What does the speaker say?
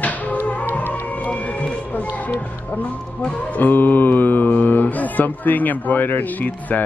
Ooh, something embroidered sheet set.